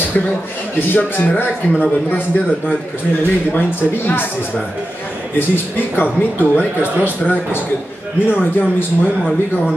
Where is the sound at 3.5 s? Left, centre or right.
Left.